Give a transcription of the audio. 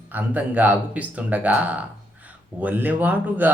అందంగా అగుపిస్తుండగా వల్లెవాటుగా.